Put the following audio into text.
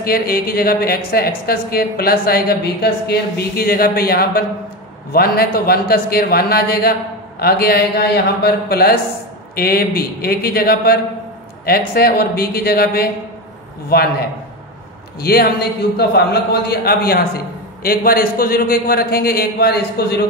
Square, ए की जगह पे x है, x का स्क्वायर प्लस आएगा b का स्क्वायर, b की जगह पे यहाँ पर 1 है तो 1 का स्क्वायर 1 आ जाएगा, आगे आएगा यहाँ पर plus A B, ए की जगह पर x है और b की जगह पे 1 है। ये हमने क्यूब का फार्मूला खोल दिया। अब यहाँ से एक बार इसको 0 के इक्वल रखेंगे, एक बार इसको 0।